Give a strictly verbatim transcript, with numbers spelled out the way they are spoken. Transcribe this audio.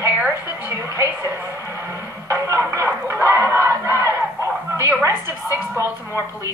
Compares the two cases. The arrest of six Baltimore police.